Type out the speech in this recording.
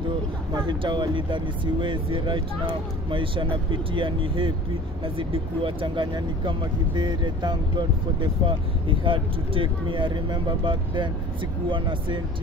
Though mahaters walidhani siwezi, right now maisha napitia ni happy, nazidi kuwachanganya ni kama githeri. I thank God for the far he had to take me. I remember back then sikuwa na senti.